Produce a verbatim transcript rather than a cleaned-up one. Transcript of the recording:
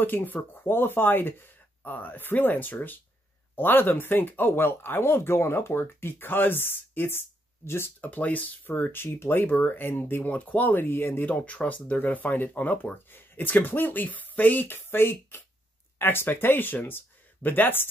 Looking for qualified uh, freelancers, a lot of them think, oh, well, I won't go on Upwork because it's just a place for cheap labor and they want quality and they don't trust that they're gonna find it on Upwork. It's completely fake, fake expectations, but that's